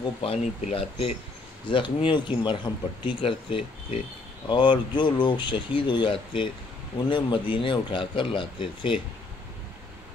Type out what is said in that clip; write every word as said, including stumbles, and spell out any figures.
को पानी पिलाते, ज़ख्मियों की मरहम पट्टी करते थे और जो लोग शहीद हो जाते उन्हें मदीने उठाकर लाते थे।